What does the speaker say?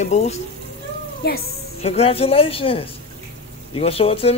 Boost? Yes. Congratulations. You gonna show it to me?